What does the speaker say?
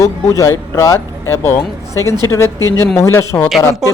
লোক বোঝাই ট্রাক এবং সেকেন্ড সিটারের তিনজন মহিলা সহ তারা।